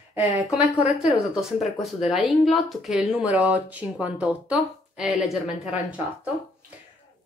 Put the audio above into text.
Come correttore ho usato sempre questo della Inglot, che è il numero 58, è leggermente aranciato.